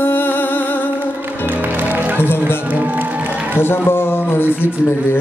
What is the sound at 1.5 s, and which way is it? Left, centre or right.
Music, right.